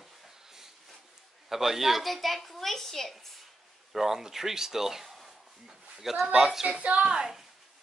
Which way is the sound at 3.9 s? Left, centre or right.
Centre.